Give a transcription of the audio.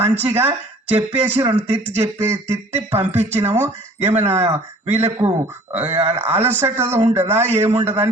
మంచిగా చెప్పేసి రెండు తిట్టి పంపించినాము. ఏమైనా వీళ్ళకు అలసట ఉండదా ఏముండదా అని.